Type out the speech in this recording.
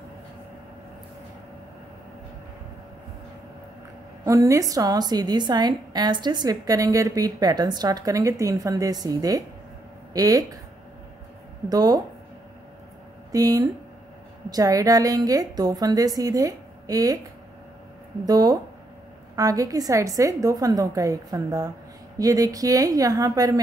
19 रो सीधी side as slip करेंगे, repeat pattern start करेंगे। 3 फंदे सीधे, 1 2 3, जाई डालेंगे, 2 फंदे सीधे, 1 2, आगे की साइड से 2 फंदों का एक फंदा। ये देखिए यहाँ पर।